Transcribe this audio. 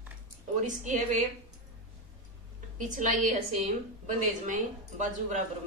और इसकी है वे पिछला ये है सेम बंदेज में, बाजू बराबर।